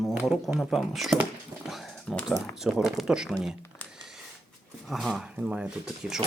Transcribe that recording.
Минулого року, напевно, що. Ну та, цього року точно ні. Ага, він має тут такий чохол.